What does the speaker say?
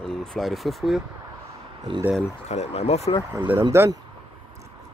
And fly the fifth wheel, and then connect my muffler, and then I'm done.